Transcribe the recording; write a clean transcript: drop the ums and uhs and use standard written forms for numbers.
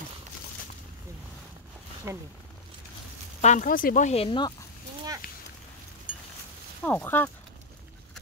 นั่นดิ ปานเขาสิบ่เห็นเนาะ นี่ไง เอ้าคัก